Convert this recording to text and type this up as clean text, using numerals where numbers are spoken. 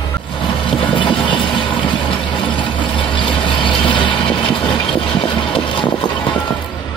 (no speech)